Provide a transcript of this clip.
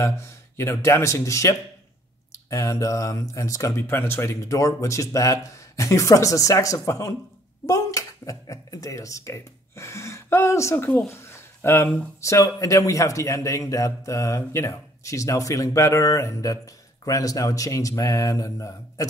you know, damaging the ship, and it's going to be penetrating the door, which is bad. And he throws a saxophone, bonk, and they escape. Oh, so cool. And then we have the ending that, you know, she's now feeling better and that Grant is now a changed man, and